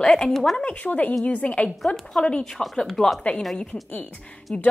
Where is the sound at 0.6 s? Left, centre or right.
Left.